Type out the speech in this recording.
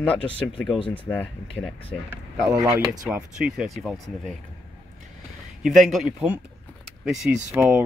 And that just simply goes into there and connects in. That'll allow you to have 230 volts in the vehicle. You've then got your pump. This is for